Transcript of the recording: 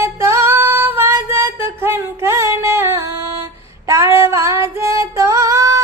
वाजतो खनखन, टाळ वाजतो.